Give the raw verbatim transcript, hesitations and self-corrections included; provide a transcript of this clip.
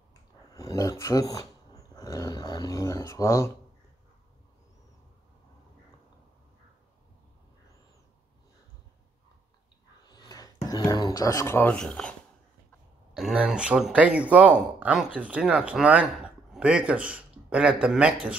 That's it. And on here as well. And then just close it. And then, so there you go. I'm Christina tonight. Burgers better than Macca's.